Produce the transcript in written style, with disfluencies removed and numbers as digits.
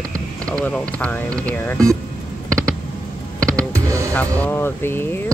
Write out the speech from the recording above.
A little time here. Do a couple of these.